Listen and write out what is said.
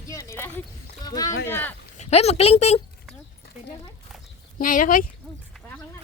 เฮ้ยมากลิ้งปิง ไงแล้วเฮ้ย